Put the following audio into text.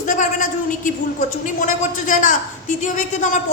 বুঝতে পারবে না যে উনি কি ভুল করছে। উনি মনে করছে যে না, তৃতীয় ব্যক্তি তো আমার।